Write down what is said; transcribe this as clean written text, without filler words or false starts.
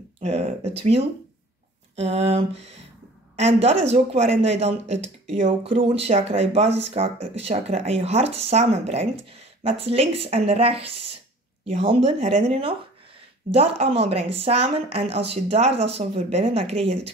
Het wiel. En dat is ook waarin dat je dan jouw kroonchakra, je basischakra en je hart samenbrengt. Met links en rechts je handen, herinner je nog? Dat allemaal brengt samen en als je daar dat zou verbinden, dan krijg je het.